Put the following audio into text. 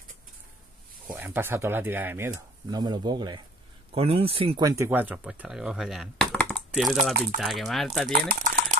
Joder, han pasado toda la tirada de miedo. No me lo puedo creer. Con un 54. Pues está la que va a fallar, ¿no? Tiene toda la pinta que Marta tiene.